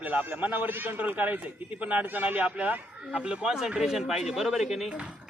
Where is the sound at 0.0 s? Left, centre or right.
Right; by 5.0 s centre.